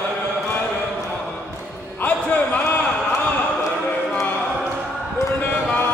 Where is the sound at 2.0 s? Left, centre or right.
Left.